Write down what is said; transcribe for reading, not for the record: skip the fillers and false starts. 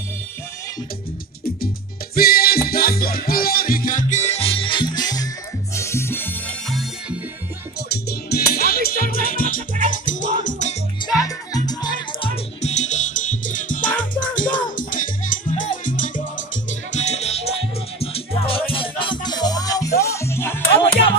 Fiesta folclórica.